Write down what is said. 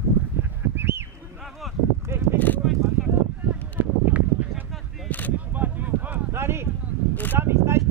Dani, Dani, stai.